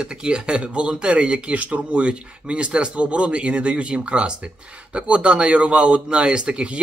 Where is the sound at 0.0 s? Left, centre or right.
Right.